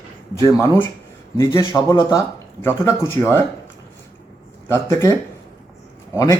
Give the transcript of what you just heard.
যে মানুষ নিজের সফলতা যতটা খুশি হয় তার থেকে অনেক।